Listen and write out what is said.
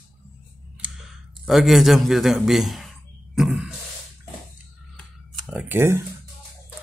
Okey, jom kita tengok B. Okey.